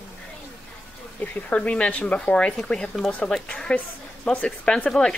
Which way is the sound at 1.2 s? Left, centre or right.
Left.